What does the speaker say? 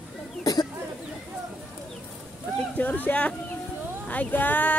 Picture siya. Hi guys.